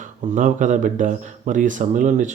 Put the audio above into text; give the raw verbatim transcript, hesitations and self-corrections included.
ఉన్నావు కదా బిడ్డ, మరి ఈ సమయంలో నీ.